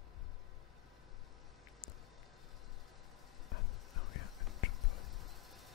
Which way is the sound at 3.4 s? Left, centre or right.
Left.